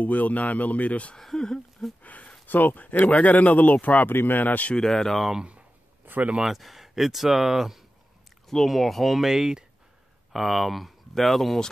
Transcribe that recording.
Wield 9mm. So anyway, I got another little property, man. I shoot at a friend of mine. It's a little more homemade. The other one was